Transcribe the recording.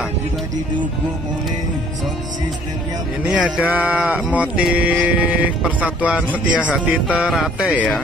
Ini ada motif Persatuan Setia Hati Terate ya.